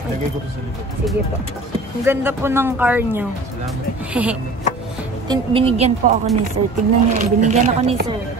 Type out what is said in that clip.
Lagay ko to sa likod. Sige po. Ang ganda po ng car niyo. Salamat. Binigyan po ako ni sir. Tignan niyo, binigyan ako ni sir.